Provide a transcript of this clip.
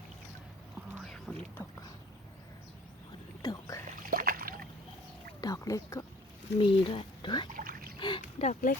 โอ้ยฝนตก ฝนตก ดอกเล็กก็มีด้วย ดอกเล็ก